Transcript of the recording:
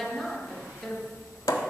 Not, they're.